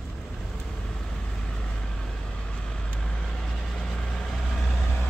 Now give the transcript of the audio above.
(no speech)